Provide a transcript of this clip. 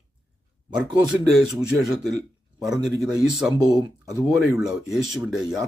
മർക്കോസിന്റെ സുവിശേഷത്തിൽ പറഞ്ഞിരിക്കുന്ന ഈ സംഭവം അതുപോലെയുള്ള യേശുവിന്റെ